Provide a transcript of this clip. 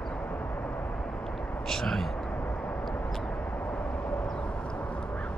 Giant.